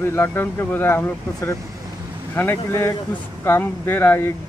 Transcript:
Lockdown के बजाय हम लोग को सिर्फ खाने के लिए कुछ काम दे रहा है। एक।